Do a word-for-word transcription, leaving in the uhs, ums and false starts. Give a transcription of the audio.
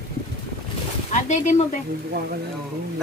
Ate, di mo be. Bubuka ka na.